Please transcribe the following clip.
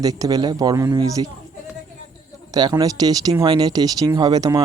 দেখতে পেলে বর্মন মিউজিক। তো এখনও টেস্টিং হয়নি, টেস্টিং হবে তোমার।